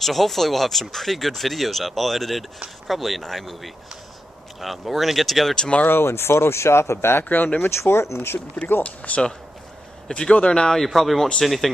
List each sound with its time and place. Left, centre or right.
0.0 s speech: centre
5.6 s speech: left
5.9 s speech: left
7.2 s speech: left
7.7 s speech: left
8.8 s speech: left
10.8 s speech: centre